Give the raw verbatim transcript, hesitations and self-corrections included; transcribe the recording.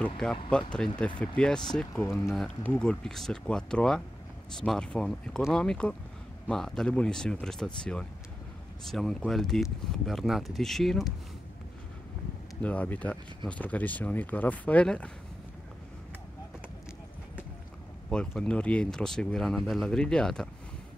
K trenta F P S con Google Pixel quattro A, smartphone economico ma dalle buonissime prestazioni. Siamo in quel di Bernate Ticino, dove abita il nostro carissimo amico Raffaele. Poi quando rientro seguirà una bella grigliata.